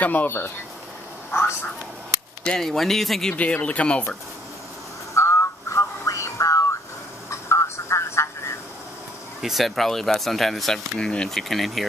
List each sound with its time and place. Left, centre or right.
0.0 s speech: left
1.3 s speech: left
2.4 s speech: centre
3.3 s speech: left
5.1 s a sound: left
7.2 s telephone: left
9.4 s speech: centre
11.0 s speech: centre